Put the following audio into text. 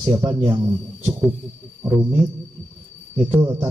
Persiapan yang cukup rumit itu.